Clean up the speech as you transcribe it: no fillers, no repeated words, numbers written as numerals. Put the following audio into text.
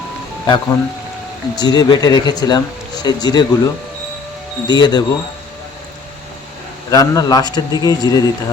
এখন জিরে বেটে রেখেছিলাম, সেই জিরেগুলো দিয়ে দেব। রান্নার লাস্টের দিকেই জিরে দিতে হবে।